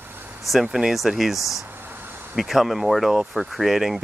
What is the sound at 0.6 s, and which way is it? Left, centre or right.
Speech, centre.